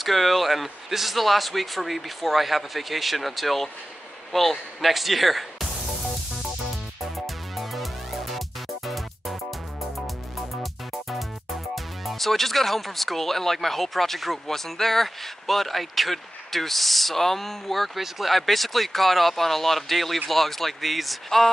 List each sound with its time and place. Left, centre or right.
0.0 s speech: centre
7.5 s music: centre
10.5 s music: centre
11.7 s speech: centre